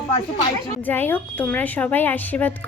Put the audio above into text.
যাই হোক, তোমরা সবাই আশীর্বাদ।